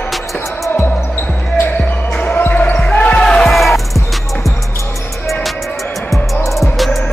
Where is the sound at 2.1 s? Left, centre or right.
Left.